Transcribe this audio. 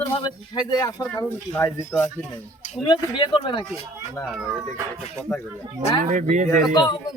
ভাবে সাইজে আসার কারণ কি? সাইজি তো আসি নাই। তুমিও কি বিয়ে করবে নাকি? না ভাই, এটা একটা কথা বললাম। হ্যাঁ? বিয়ে দেরি।